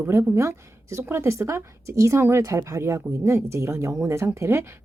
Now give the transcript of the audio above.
해보면 이제 소크라테스가 이제 이성을 잘 발휘하고 있는 이제 이런 영혼의 상태를